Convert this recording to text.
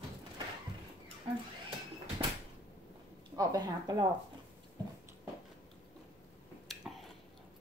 ออกไปหากระรอก